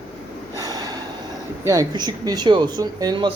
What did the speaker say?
Yani küçük bir şey olsun. Elmas.